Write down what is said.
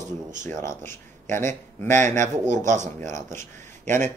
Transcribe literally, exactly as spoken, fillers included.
Duyğusu yaradır. Yəni mənəvi orqazm yaradır. Yəni.